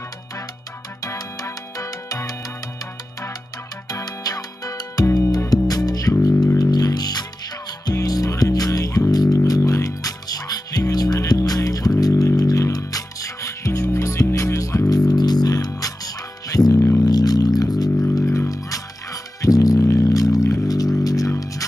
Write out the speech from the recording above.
Murder gang shit. You ain't slow the game, you don't speak my language. Niggas really lame, boy, they lamer than a bitch. Eat you pussy niggas like a fucking sandwich. Mason out, I shall look, cause a grip, grip, grip. Bitches on that.